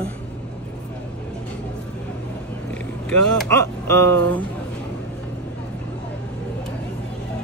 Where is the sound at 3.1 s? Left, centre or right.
Centre.